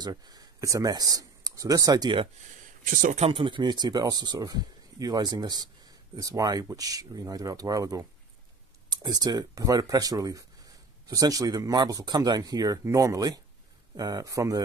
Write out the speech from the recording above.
It's a mess. So this idea, which has sort of come from the community, but also sort of utilizing this wye, which I developed a while ago, is to provide a pressure relief. So essentially the marbles will come down here normally from the